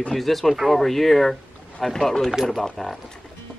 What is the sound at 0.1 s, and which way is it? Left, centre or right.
Speech, centre.